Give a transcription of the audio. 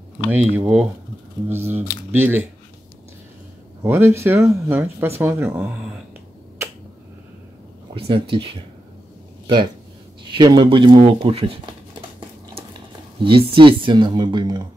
Мы его взбили. Вот и все. Давайте посмотрим. О, вкуснотища. Так, с чем мы будем его кушать? Естественно, мы будем его.